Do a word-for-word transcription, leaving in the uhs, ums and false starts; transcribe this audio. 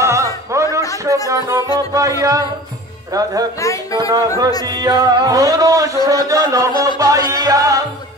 মনুষ্য জন্ম পাইয়া রাধা কৃষ্ণ না ভজিয়া, মনুষ্য জন্ম পাইয়া।